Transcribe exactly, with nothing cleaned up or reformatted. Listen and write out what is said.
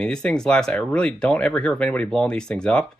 These things last. I really don't ever hear of anybody blowing these things up.